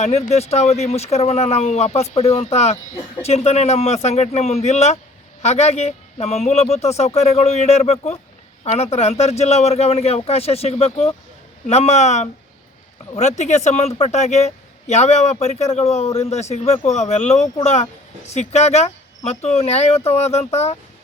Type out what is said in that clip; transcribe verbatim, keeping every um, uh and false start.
ಅನಿರ್ದಿಷ್ಟಾವಧಿ ಮುಷ್ಕರವನ್ನು ನಾವು ವಾಪಸ್ ಪಡೆಯುವಂಥ ಚಿಂತನೆ ನಮ್ಮ ಸಂಘಟನೆ ಮುಂದಿಲ್ಲ. ಹಾಗಾಗಿ ನಮ್ಮ ಮೂಲಭೂತ ಸೌಕರ್ಯಗಳು ಈಡೇರಬೇಕು, ಆನಂತರ ಅಂತರ್ಜಿಲ್ಲಾ ವರ್ಗಾವಣೆಗೆ ಅವಕಾಶ ಸಿಗಬೇಕು, ನಮ್ಮ ವೃತ್ತಿಗೆ ಸಂಬಂಧಪಟ್ಟ ಹಾಗೆ ಯಾವ್ಯಾವ ಪರಿಕರಗಳು ಅವರಿಂದ ಸಿಗಬೇಕು ಅವೆಲ್ಲವೂ ಕೂಡ ಸಿಕ್ಕಾಗ ಮತ್ತು ನ್ಯಾಯಯುತವಾದಂಥ.